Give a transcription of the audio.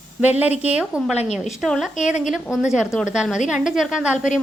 വെള്ളരിക്കയോ കുമ്പളങ്ങയോ ഇഷ്ടമുള്ള ഏതെങ്കിലും ഒന്ന് ചേർത്ത് കൊടുത്താൽ മതി. രണ്ടും ചേർക്കാൻ താല്പര്യം.